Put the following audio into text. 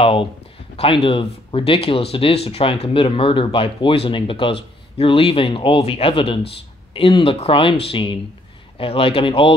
How kind of ridiculous it is to try and commit a murder by poisoning, because you're leaving all the evidence in the crime scene. Like, I mean, all